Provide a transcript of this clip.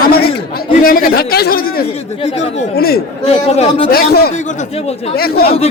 উনি আমাকে ধাক্কায় সরে দিতেছে। কি করবো? উনি এখন। কে বলছে? এখন।